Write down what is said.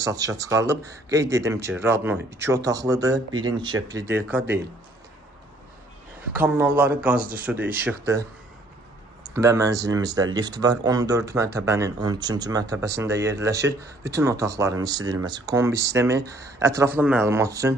Satışa çıxarılıb. Qeyd edim ki, Radnoy 2 otaqlıdır, birin 2-yə pridelka deyil. Kommunalları qazdır, sudur, işıqdır və mənzilimizdə lift var. 14 mərtəbənin 13-cü mərtəbəsində yerləşir. Bütün otaqların isidilməsi kombi sistemi. Ətraflı məlumat üçün.